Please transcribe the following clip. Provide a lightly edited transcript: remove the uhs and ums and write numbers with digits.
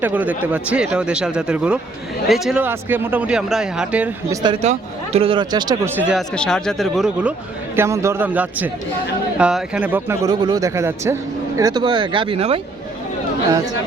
একটা গরু দেখতে পাচ্ছি, এটাও দেশাল জাতের গরু। এই ছিল আজকে মোটামুটি আমরা এই হাটের বিস্তারিত তুলে ধরার চেষ্টা করছি যে আজকে ষাঁড় জাতের গরুগুলো কেমন দরদাম যাচ্ছে। এখানে বকনা গরুগুলো দেখা যাচ্ছে। এটা তো গাবি না ভাই? আচ্ছা।